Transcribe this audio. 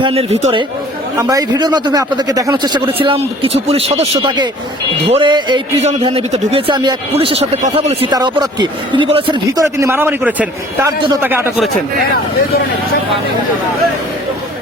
ভ্যানের ভিতরে আমরা এই ভিডিওর মাধ্যমে আপনাদেরকে দেখানোর চেষ্টা করেছিলাম, কিছু পুলিশ সদস্য তাকে ধরে এই প্রিজন ভ্যানের ভিতরে ঢুকিয়েছে। আমি এক পুলিশের সাথে কথা বলেছি, তার অপরাধ কি? তিনি বলেছেন ভিতরে তিনি মারামারি করেছেন, তার জন্য তাকে আটক করেছেন।